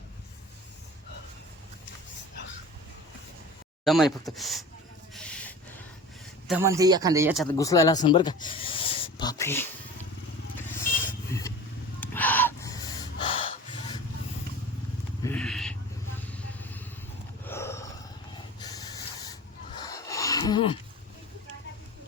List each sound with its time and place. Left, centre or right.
3.8 s speech: centre
5.1 s snort: centre
6.5 s speech: centre
7.5 s speech: centre
11.3 s vehicle: centre
11.9 s gasp: centre
15.2 s a sound: centre
17.4 s wild animals: centre
18.6 s rub: centre